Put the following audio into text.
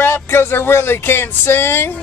Rap 'cause I really can't sing.